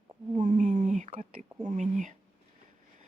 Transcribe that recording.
Куміні, катекумені.